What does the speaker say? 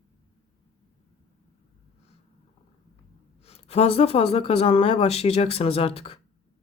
Fazla fazla kazanmaya başlayacaksınız artık.